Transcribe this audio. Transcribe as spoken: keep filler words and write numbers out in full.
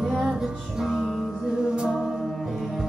Yeah, the trees are all dead.